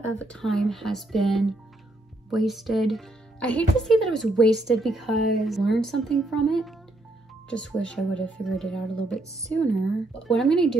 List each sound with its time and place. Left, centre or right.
0.0 s speech: centre